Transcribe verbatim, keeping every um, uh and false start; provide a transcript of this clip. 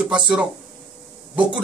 Passeront. Beaucoup.